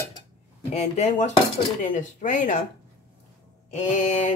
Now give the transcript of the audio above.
And then once we put it in a strainer, and